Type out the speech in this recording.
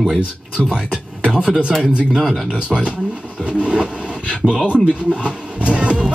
Ways zu weit. Er hoffe, das sei ein Signal an das Weiße. Brauchen wir.